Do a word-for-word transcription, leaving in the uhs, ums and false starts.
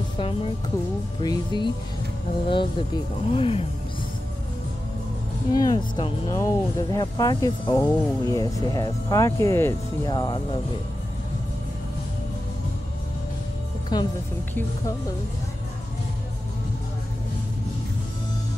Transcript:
Summer, cool, breezy. I love the big arms. Yeah, I just don't know. Does it have pockets? Oh, yes, it has pockets. Y'all, I love it. It comes in some cute colors.